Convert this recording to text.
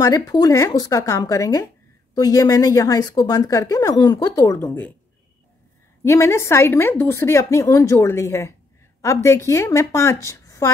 हमारे फूल हैं उसका काम करेंगे। तो ये मैंने यहाँ इसको बंद करके मैं ऊन को तोड़ दूंगी। ये मैंने साइड में दूसरी अपनी ऊन जोड़ ली है। अब देखिए मैं 5